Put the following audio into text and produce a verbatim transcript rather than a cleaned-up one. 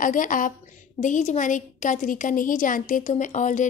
अगर आप दही जमाने का तरीका नहीं जानते तो मैं ऑलरेडी।